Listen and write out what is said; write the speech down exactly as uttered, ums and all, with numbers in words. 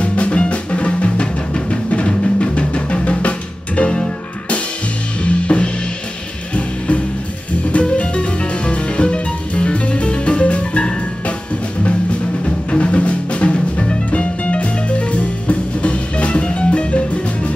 (no speech)